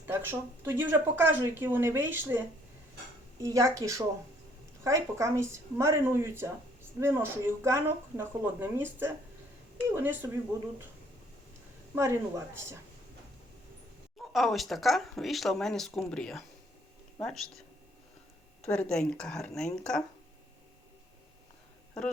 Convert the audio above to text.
Так що тоді вже покажу, які вони вийшли і як і що. Хай покамість маринуються. Виношу їх в ганок на холодне місце, і вони собі будуть маринуватися. Ну, а ось така вийшла в мене скумбрія. Бачите? Тверденька, гарненька.